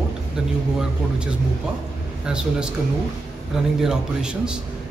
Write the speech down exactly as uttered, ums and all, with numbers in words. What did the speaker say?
The new Goa airport, which is Mopa, as well as Kannur, running their operations.